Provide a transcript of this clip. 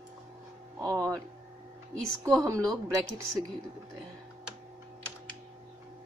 और इसको हम लोग ब्रैकेट से घेर देते हैं।